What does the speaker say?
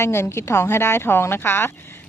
เงินคิดทองให้ได้ทองนะคะ